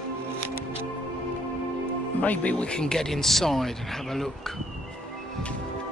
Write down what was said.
Maybe we can get inside and have a look.